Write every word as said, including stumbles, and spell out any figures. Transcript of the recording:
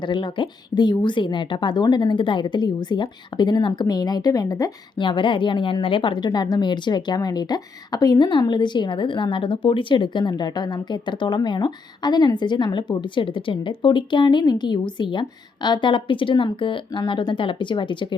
സെൻറ്ററിലൊക്കെ ഇത് യൂസ് ചെയ്യുന്നത് കേട്ടോ. അപ്പോൾ അതുകൊണ്ട് തന്നെ നിങ്ങൾക്ക് ധൈര്യത്തിൽ യൂസ് ചെയ്യാം. അപ്പോൾ ഇതിന് നമുക്ക് മെയിനായിട്ട് വേണ്ടത് ഞവര അരിയാണ്. ഞാൻ ഇന്നലെ പറഞ്ഞിട്ടുണ്ടായിരുന്നു മേടിച്ച് വെക്കാൻ വേണ്ടിയിട്ട്. അപ്പോൾ ഇന്ന് നമ്മളിത് ചെയ്യണത് നന്നായിട്ടൊന്ന് പൊടിച്ചെടുക്കുന്നുണ്ട് കേട്ടോ. നമുക്ക് എത്രത്തോളം വേണോ അതിനനുസരിച്ച് നമ്മൾ പൊടിച്ചെടുത്തിട്ടുണ്ട്. പൊടിക്കാണ്ടേ നിങ്ങൾക്ക് യൂസ് ചെയ്യാം. തിളപ്പിച്ചിട്ട് നമുക്ക് നന്നായിട്ടൊന്ന് തിളപ്പിച്ച് വറ്റിച്ചൊക്കെ.